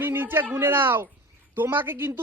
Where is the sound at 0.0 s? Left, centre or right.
Right.